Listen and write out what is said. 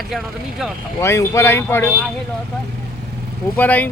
જણો તો બીજો હતો. અહીં ઉપર આવીને પડ્યો? આહેલો હતો. ઉપર આવીને.